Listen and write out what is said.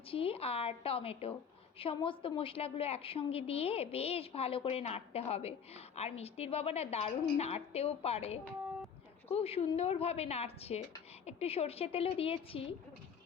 আর tomato, সমস্ত মশলাগুলো একসঙ্গে দিয়ে বেশ ভালো করে নাড়তে হবে। আর মিষ্টির বাবা না দারুণ নাড়তেও পারে, খুব সুন্দরভাবে নাড়ছে। একটু সর্ষে তেলও দিয়েছি।